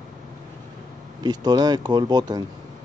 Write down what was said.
Pistola de Colt Bothan.